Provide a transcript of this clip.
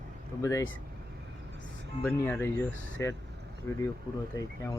તો બધા બન્યા રહીજો, સેટ વિડીયો પૂરો થાય ત્યાં.